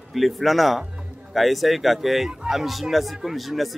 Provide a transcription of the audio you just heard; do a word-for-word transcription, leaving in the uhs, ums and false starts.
Tile filanan, ka essayer ka kɛ an bɛ gymnastique, komi gymnastique.